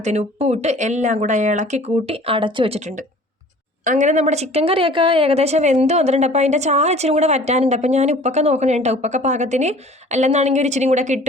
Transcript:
ഉപ്പ് ഇട്ട് എല്ലാം കൂടെ ഇളക്കി കൂട്ടി അടച്ചു വെച്ചിട്ടുണ്ട്. അങ്ങനെ നമ്മുടെ ചിക്കൻ കറിയൊക്കെ ഏകദേശം വെന്ത് വന്നിട്ടുണ്ട്. അപ്പോൾ അതിന്റെ ചാറ് ഇച്ചിരി കൂടെ വറ്റാനുണ്ട്. അപ്പോൾ ഞാൻ ഉപ്പൊക്കെ നോക്കണേ കേട്ടോ. ഉപ്പൊക്കെ പാകത്തിന്, അല്ലെന്നാണെങ്കിൽ ഒരു ഇച്ചിരി കൂടെ ഇട്ട്.